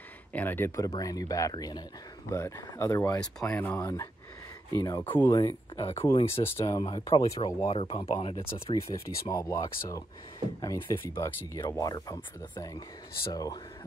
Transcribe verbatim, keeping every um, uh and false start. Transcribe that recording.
And I did put a brand new battery in it, but otherwise plan on, you know, cooling, uh, cooling system. I'd probably throw a water pump on it. It's a three fifty small block. So, I mean, fifty bucks, you get a water pump for the thing. So.